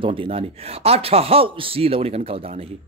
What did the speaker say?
Dawn tihna a ni. A tha hauh si lo a ni kan kal dan hi.